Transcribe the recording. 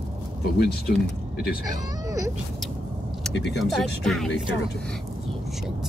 For Winston, it is hell. He becomes extremely irritable. You should.